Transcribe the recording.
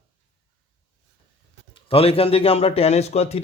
তাহলে এখান থেকে আমরা tan square theta.